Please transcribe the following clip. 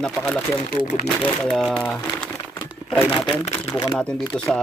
Napakalaki ang tubo dito kaya try natin. Subukan natin dito sa